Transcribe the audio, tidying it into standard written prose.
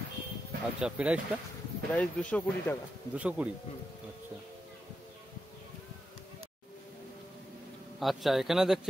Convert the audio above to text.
আচ্ছা, প্রাইসটা? প্রাইস 220 টাকা। 220। আচ্ছা আচ্ছা, এখানে দেখছি।